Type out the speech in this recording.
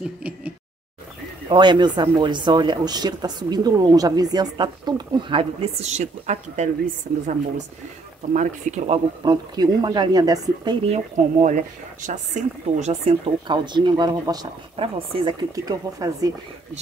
Olha, meus amores, olha, o cheiro tá subindo longe, a vizinhança tá tudo com raiva desse cheiro. Ah, que delícia, meus amores. Tomara que fique logo pronto, porque uma galinha dessa inteirinha eu como. Olha, já sentou o caldinho. Agora eu vou mostrar pra vocês aqui o que que eu vou fazer.